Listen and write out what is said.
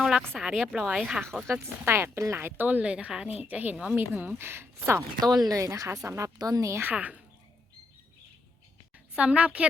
รักษาเรียบร้อยค่ะเขาก็จะแตกเป็นหลายต้นเลยนะคะ นี่จะเห็นว่ามีถึง2ต้นเลยนะคะสำหรับต้นนี้ค่ะ สำหรับเคล็ด